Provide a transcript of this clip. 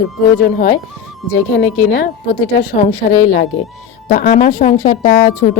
প্রয়োজন হয়, যেখানে কিনা প্রতিটা সংসারেই লাগে। তো আমার সংসারটা ছোট।